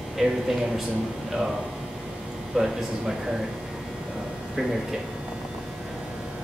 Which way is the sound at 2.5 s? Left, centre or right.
Centre.